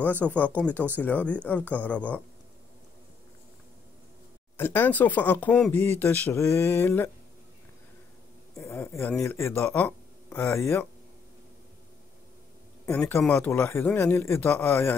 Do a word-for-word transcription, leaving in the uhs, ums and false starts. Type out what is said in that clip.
وسوف أقوم بتوصيلها بالكهرباء. الآن سوف أقوم بتشغيل يعني الإضاءة، ها هي، يعني كما تلاحظون يعني الإضاءة. يعني.